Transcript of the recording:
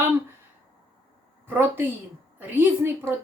Протеїн. Різний протеїн.